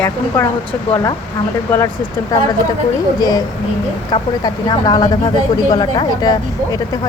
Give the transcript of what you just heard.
এখন করা হচ্ছে গলা। আমাদের গলার সিস্টেমটা আমরা যেটা করি যে কাপড়ে কাটি না, আমরা আলাদাভাবে করি গলাটা। এটাতে হয়।